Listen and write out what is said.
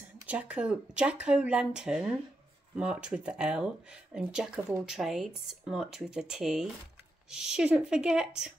Jack-o'-lantern marked with the L and Jack of all trades marked with the T. Shouldn't forget.